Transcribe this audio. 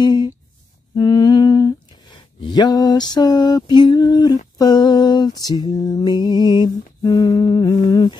You're so beautiful to me.